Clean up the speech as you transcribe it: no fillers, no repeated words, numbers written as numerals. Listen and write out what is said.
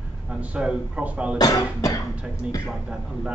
And so cross-validation and techniques like that allow